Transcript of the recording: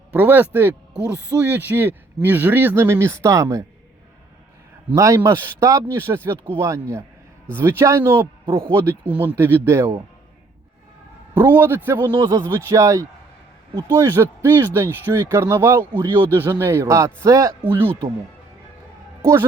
Провести, курсуючи між різними містами. Наймасштабніше святкування, звичайно, проходить у Монтевідео. Проводиться воно зазвичай у той же тиждень, що і карнавал у Ріо-де-Жанейро, а це у лютому. Кожен